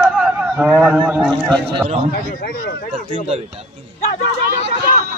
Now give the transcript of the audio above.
Ball. तस्लीम का बेटा।